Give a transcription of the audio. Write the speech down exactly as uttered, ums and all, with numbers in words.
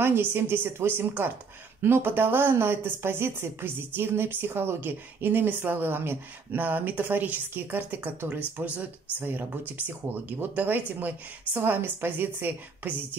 семьдесят восемь карт. Но подала она это с позиции позитивной психологии. Иными словами, на метафорические карты, которые используют в своей работе психологи. Вот давайте мы с вами с позиции позитивной